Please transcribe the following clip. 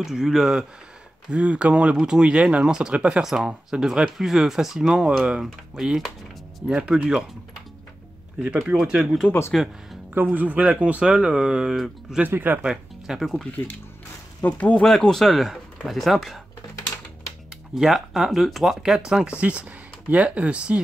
Vu comment le bouton il est, normalement ça ne devrait pas faire ça. Hein. Ça devrait plus facilement, vous voyez, il est un peu dur. J'ai pas pu retirer le bouton parce que quand vous ouvrez la console, je vous expliquerai après. C'est un peu compliqué. Donc pour ouvrir la console, bah, c'est simple. Il y a 1, 2, 3, 4, 5, 6. Il y a 6